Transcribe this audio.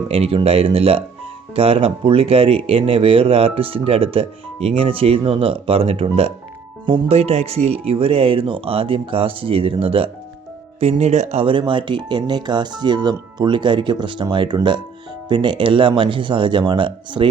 എനിക്കുണ്ടായിരുന്നില്ല. കാരണം പുള്ളിക്കാരി എന്നെ വേറൊരു ആർട്ടിസ്റ്റിന്റെ അടുത്ത് ഇങ്ങനെ ചെയ്യുന്നുവെന്ന് പറഞ്ഞിട്ടുണ്ട്. മുംബൈ ടാക്സിയിൽ ഇവരെയായിരുന്നു ആദ്യം കാസ്റ്റ് ചെയ്തിരുന്നത്. പിന്നീട് അവരെ മാറ്റി എന്നെ കാസ്റ്റ് ചെയ്തതും പുള്ളിക്കാരിക്ക് പ്രശ്നമായിട്ടുണ്ട്. പിന്നെ എല്ലാം മനുഷ്യ സഹജമാണ്. സ്ത്രീ.